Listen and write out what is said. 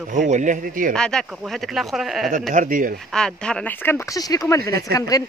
هو اللي هذا ديالو. آه d'accord، وهذاك الآخر؟ هذا الظهر ديالو. آه الظهر. أنا حيت كنبقشش لكم البنات، كنبغي.